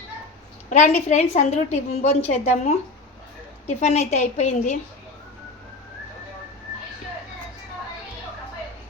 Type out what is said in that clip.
రండి ఫ్రెండ్స్, అందరూ టిఫిన్ భోజనం చేద్దాము. టిఫిన్ అయితే అయిపోయింది.